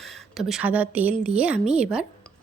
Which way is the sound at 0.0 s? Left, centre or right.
Centre.